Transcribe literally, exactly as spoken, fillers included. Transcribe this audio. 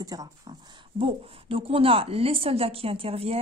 Bon, donc on a les soldats qui interviennent.